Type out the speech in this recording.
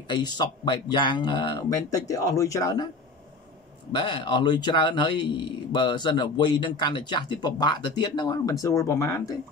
អីសពបែបយ៉ាង មិនតិចទេ អស់លុយច្រើនណា បាទ អស់លុយច្រើនហើយ។ បើសិនតែវ័យនឹងកាន់តែចាស់ទៀត ពិបាកទៅទៀតហ្នឹង មិនស្រួលប្រហែលទេ។